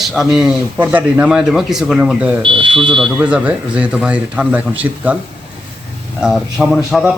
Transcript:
আমি পর্দাটি নামায় দেবো, কিছুক্ষণের মধ্যে সূর্যটা ডুবে যাবে, যেহেতু বাইরে ঠান্ডা এখন শীতকাল। আর সামনে সাদা।